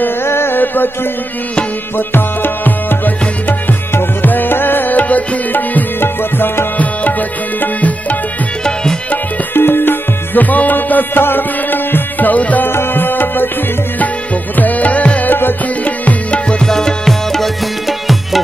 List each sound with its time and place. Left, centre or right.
0.0 s music: left
2.0 s music: left
6.8 s tabla: left
9.6 s music: left
12.6 s music: left
13.9 s music: left
16.6 s music: centre